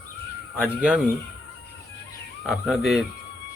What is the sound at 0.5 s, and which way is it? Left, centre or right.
Speech, centre.